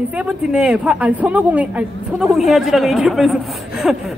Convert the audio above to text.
세븐틴의 아니, 손오공 해야지라고 얘기할 뻔했어.